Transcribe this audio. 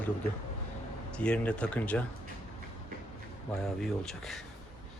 Durdu. Diğerini de takınca bayağı bir iyi olacak.